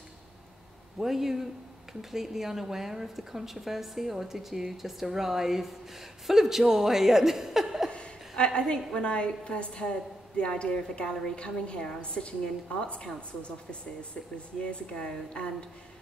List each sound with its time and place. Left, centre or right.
0.9 s speech: centre
7.9 s a woman's voice: left